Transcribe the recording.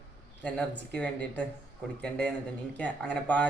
എനർജിക്ക് വേണ്ടിയിട്ട് കുടിക്കണ്ടേന്ന് വെച്ചിട്ട് എനിക്ക് അങ്ങനെ.